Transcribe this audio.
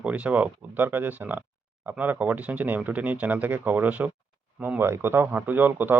পরিষেবা, উদ্ধার কাজে সেনা। আপনারা খবরটি শুনছেন M2 news channel থেকে। খবর অশোক। মুম্বাই, কোথাও হাঁটু জল, কোথাও।